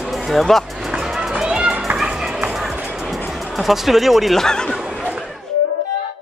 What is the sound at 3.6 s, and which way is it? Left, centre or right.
Speech, centre.